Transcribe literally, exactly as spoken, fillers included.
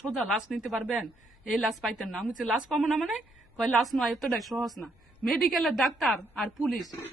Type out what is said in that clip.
সোজা লাশ নিতে পারবেন, এই লাশ পাইতেন না। আমি বলছি, লাশ পাবো না মানে? কয় লাশ নয়, এতটাই সহজ না। মেডিকেলের ডাক্তার আর পুলিশ।